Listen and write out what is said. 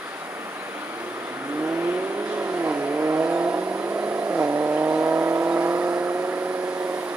(no speech)